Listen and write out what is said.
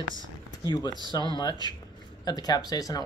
Hits you with so much of the capsaicin at